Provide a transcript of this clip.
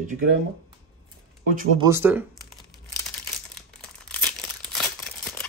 De grama. Último booster.